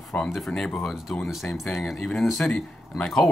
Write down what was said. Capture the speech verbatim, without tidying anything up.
From different neighborhoods doing the same thing, and even in the city. And my coworkers.